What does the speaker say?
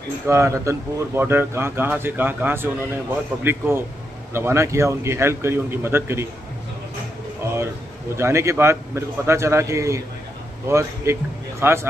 इनका रतनपुर बॉर्डर कहाँ कहाँ से उन्होंने बहुत पब्लिक को रवाना किया, उनकी हेल्प करी, उनकी मदद करी। और वो जाने के बाद मेरे को पता चला कि बहुत एक ख़ास।